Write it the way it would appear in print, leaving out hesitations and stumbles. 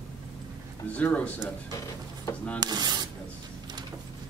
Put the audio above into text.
The zero set is non-empty. That's